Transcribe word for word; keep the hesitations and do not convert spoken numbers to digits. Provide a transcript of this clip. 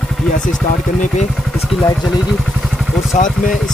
ये ऐसे स्टार्ट करने पे इसकी लाइट जलेगी और साथ में इस।